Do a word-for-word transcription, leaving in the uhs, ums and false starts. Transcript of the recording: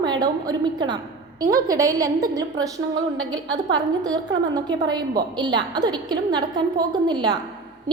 മേഡവും ഒരുമിക്കണം. നിങ്ങൾക്കിടയിൽ എന്തെങ്കിലും പ്രശ്നങ്ങളുണ്ടെങ്കിൽ അത് പറഞ്ഞു തീർക്കണമെന്നൊക്കെ പറയുമ്പോൾ, ഇല്ല, അതൊരിക്കലും നടക്കാൻ പോകുന്നില്ല.